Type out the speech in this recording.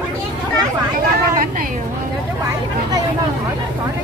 Bánh này.